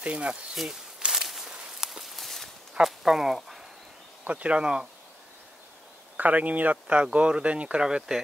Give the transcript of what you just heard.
ていますし、葉っぱもこちらの枯れ気味だったゴールデンに比べて。